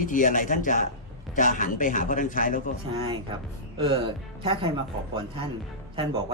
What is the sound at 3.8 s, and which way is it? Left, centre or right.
Speech, centre.